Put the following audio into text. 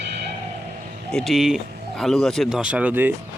এটি আলু গাছের ধসা রোধে।